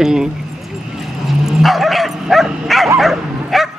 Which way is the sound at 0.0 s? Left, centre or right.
Centre.